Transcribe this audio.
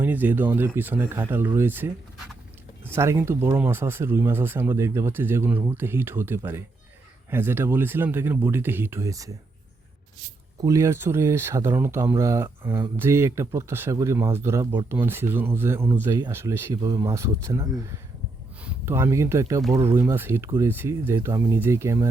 হয়নি, যেহেতু আমাদের পিছনে খাটাল রয়েছে। চারে কিন্তু বড় মাছ আছে, রুই মাছ আছে, আমরা দেখতে পাচ্ছি যে কোনো মুহূর্তে হিট হতে পারে। হ্যাঁ, যেটা বলেছিলাম দেখেন বডিতে হিট হয়েছে। কুলিয়ারচরে সাধারণত আমরা যে একটা প্রত্যাশা করি মাছ ধরা, বর্তমান সিজন অনুযায়ী আসলে সেভাবে মাছ হচ্ছে না। তো আমি কিন্তু একটা বড় রুই মাছ হিট করেছি, যেহেতু আমি নিজেই ক্যামেরা।